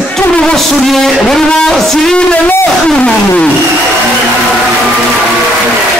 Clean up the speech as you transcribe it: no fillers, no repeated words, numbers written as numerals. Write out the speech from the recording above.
Tout nouveau soulier, le nouveau Cyril Larou.